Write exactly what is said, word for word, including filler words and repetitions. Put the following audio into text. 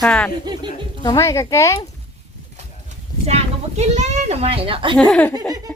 ผ่าน หน่อไม้กับแกง จ้างก็บ่กินแล้วหน่อไม้เนาะ